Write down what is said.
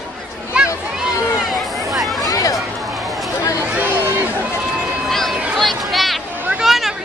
What? Going back. We're going over.